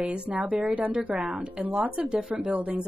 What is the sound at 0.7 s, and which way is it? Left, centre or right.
Speech, right.